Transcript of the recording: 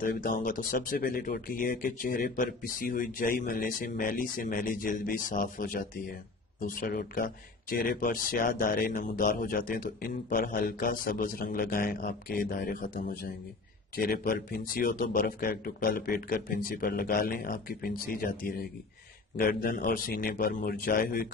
बताऊंगा। तो सबसे पहले टोटका यह है कि चेहरे पर पिसी हुई जई मलने से मैली से मैली जिल्द भी साफ हो जाती है। दूसरा टोटका, चेहरे पर स्याह दायरे नमूदार हो जाते हैं तो इन पर हल्का सब्ज रंग लगाएं, आपके दायरे ख़त्म हो जाएंगे। चेहरे पर फिंसी हो तो बर्फ़ का एक टुकड़ा लपेट कर फिंसी पर लगा लें, आपकी फिंसी जाती रहेगी। गर्दन और सीने पर मुरझाई हुई।